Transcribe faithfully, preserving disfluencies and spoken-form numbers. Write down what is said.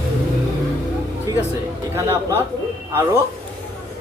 ঠিক আছে, এখানে আপনার আরও।